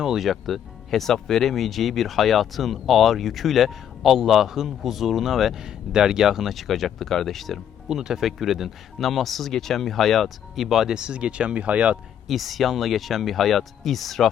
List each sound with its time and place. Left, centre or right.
0.0 s speech: centre
0.3 s speech: centre
5.6 s speech: centre
7.9 s speech: centre
10.9 s speech: right
12.3 s speech: centre